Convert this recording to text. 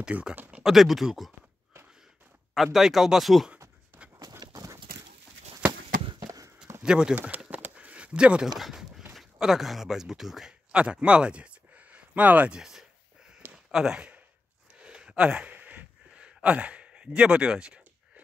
Бутылка. Отдай бутылку. Отдай колбасу. Где бутылка? Где бутылка? Вот так алабай с бутылкой. А так, молодец. Молодец. А так. А так. А так. Где бутылочка?